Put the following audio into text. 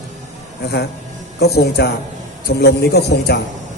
นะฮะก็คงจะชมรมนี้ก็คงจะ